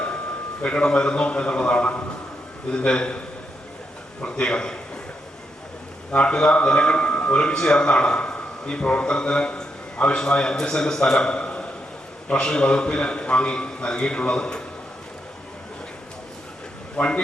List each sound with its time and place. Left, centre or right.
0.6 s a man's voice: centre
4.2 s a man's voice: centre
6.1 s a man's voice: left
17.0 s a man's voice: centre